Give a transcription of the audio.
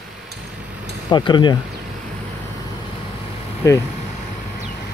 Pagernya. Oke.